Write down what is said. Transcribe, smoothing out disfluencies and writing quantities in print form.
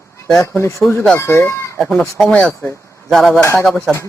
তো এখনই সুযোগ আছে, এখনো সময় আছে, যারা যারা টাকা পয়সা।